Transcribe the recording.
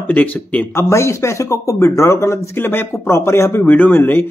पे देख सकते हैं। अब भाई इस पैसे को आपको विड्रॉल करना, इसके लिए भाई आपको प्रॉपर यहाँ पे वीडियो मिल रही।